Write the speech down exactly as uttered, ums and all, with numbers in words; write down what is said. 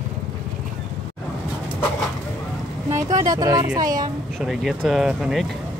Nah, itu ada telur, I, sayang. Should I get uh, an egg?